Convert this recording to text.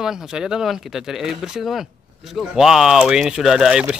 Teman, langsung aja teman-teman, kita cari air bersih teman. Let's go. Wow, ini sudah ada air bersih.